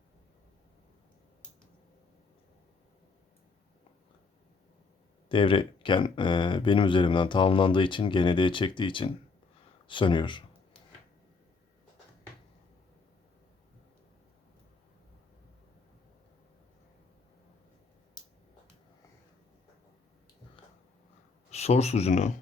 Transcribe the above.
Devre benim üzerimden tamamlandığı için, GND'ye çektiği için sönüyor. Source ucunu